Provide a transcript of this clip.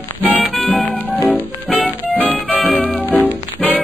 (no speech)